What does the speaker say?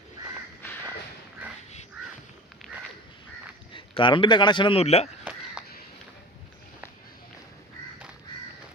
കറണ്ടിന്റെ കണക്ഷനൊന്നുമില്ല.